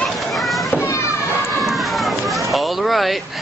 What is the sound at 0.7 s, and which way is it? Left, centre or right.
Children playing, left.